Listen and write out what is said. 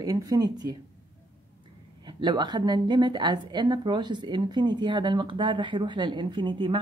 Infinity. لو أخذنا ال limit as n approaches infinity، هذا المقدار رح يروح لل infinity.